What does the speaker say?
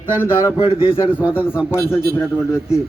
రక్తాన్ని దారపోయి దేశాన్ని స్వాతంత్రం సంపాదించని చెప్పినటువంటి వ్యక్తి.